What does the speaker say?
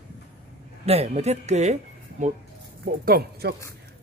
Để mà thiết kế một bộ cổng cho.